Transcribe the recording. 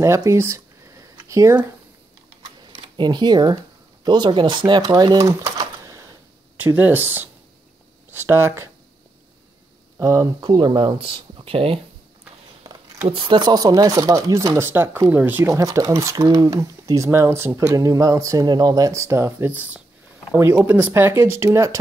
Snappies here and here, those are going to snap right in to this stock cooler mounts, okay? That's also nice about using the stock coolers. You don't have to unscrew these mounts and put a new mounts in and all that stuff. It's when you open this package, do not